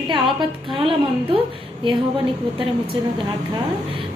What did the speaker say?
అంటే ఆపత్కాలమందు యెహోవా నీకు ఉత్తరం ఇచ్చును గాక.